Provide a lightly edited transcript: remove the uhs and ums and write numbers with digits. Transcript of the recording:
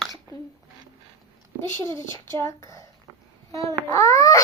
Dışarı çıkacak. Aa!